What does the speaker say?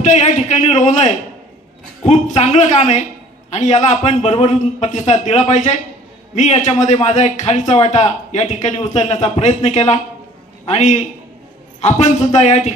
या ठिकाणी रोल आहे, खूप चांगलं काम आहे आणि याला आपण भरभरून प्रतिसाद दिला पाहिजे. मी याच्यामध्ये माझा एक खारीचा वाटा या ठिकाणी उचलण्याचा प्रयत्न केला आणि आपण सुद्धा या ठिकाणी.